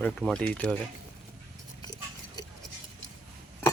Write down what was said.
একটু মাটি দিতে হবে।